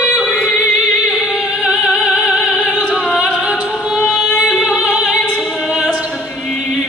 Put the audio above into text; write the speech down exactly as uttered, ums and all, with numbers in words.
We held at the twilight's last gleaming.